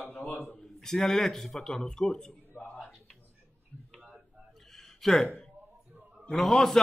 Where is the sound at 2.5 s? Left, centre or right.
Left.